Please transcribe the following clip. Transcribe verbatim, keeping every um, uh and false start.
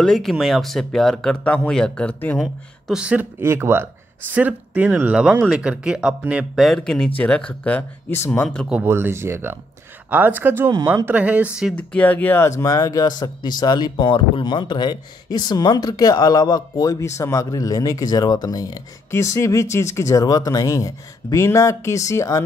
बोले कि मैं आपसे प्यार करता हूँ या करती हूँ, तो सिर्फ एक बार सिर्फ तीन लवंग लेकर के अपने पैर के नीचे रख कर इस मंत्र को बोल दीजिएगा। आज का जो मंत्र है सिद्ध किया गया, आजमाया गया, शक्तिशाली पावरफुल मंत्र है। इस मंत्र के अलावा कोई भी सामग्री लेने की ज़रूरत नहीं है, किसी भी चीज़ की ज़रूरत नहीं है। बिना किसी अन्य।